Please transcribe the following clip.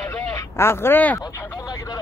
아, 그래? 잠깐만 기다려.